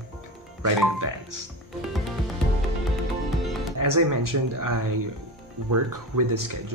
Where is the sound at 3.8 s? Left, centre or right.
Right.